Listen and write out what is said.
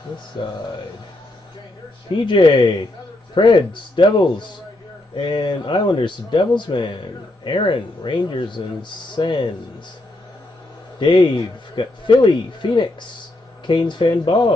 This side. PJ, Preds, Devils, and Islanders, Devils Man. Aaron, Rangers and Sens. Dave got Philly, Phoenix, Canes fan Bob.